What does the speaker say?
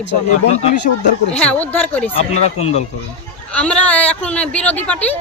এই বন পুলিশে উদ্ধার করেছে? হ্যাঁ, উদ্ধার করেছে। আপনারা কোন দল করেন? আমরা এখন বিরোধী পার্টি।